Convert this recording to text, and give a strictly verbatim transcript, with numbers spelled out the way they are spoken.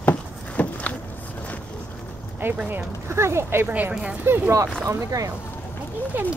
Abraham. Abraham. Abraham. Rocks on the ground. I think.